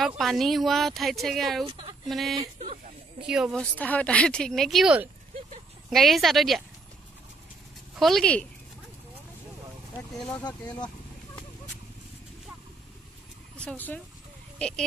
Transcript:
পানী হোৱা ঠাইত চাগে আৰু মানে কি অৱস্থা হয় তাৰ ঠিক নাই। কি হ'ল? গাড়ী আহিছে, আঁতৰি দিয়া। হ'ল কি? চাওকচোন।